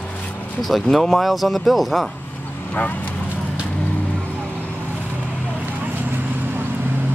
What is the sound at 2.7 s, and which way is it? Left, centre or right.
Speech, left.